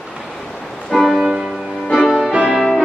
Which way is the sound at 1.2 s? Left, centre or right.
Centre.